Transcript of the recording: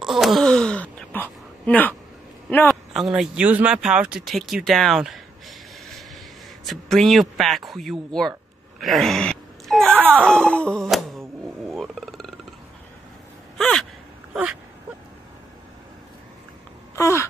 No, no. I'm going to use my power to take you down. To bring you back who you were. No!